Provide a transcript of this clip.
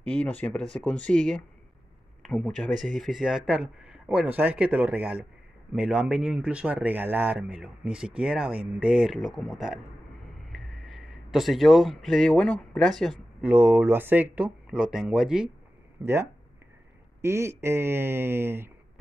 Y no siempre se consigue, o muchas veces es difícil adaptarlo. Bueno, ¿sabes qué? Te lo regalo. Me lo han venido incluso a regalármelo, ni siquiera a venderlo como tal. Entonces yo le digo, bueno, gracias, lo acepto, lo tengo allí, ¿ya? Y